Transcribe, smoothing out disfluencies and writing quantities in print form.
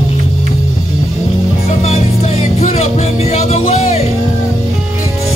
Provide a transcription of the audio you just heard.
Somebody say it could have been the other way.